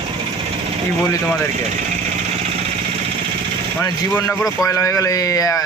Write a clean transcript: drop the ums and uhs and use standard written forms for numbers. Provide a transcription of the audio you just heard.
কি বলি তোমাদেরকে, মানে জীবনটা পুরো কয়লা হয়ে গেল এই।